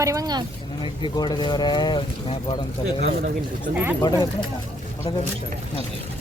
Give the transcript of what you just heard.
ಗೋಡೆ ದೇವರೇ.